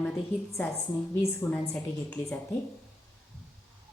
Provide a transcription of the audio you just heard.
हीच चाचणी 20 गुणांसाठी घेतली जाते.